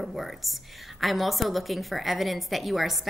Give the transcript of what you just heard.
Words. I'm also looking for evidence that you are